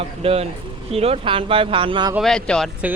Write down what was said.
เดินขี่รถผ่านไปผ่านมาก็แวะจอดซื้อ